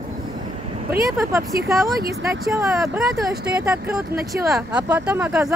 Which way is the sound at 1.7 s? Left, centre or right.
Centre.